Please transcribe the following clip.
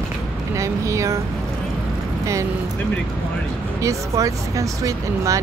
And I'm here in East 42nd Street in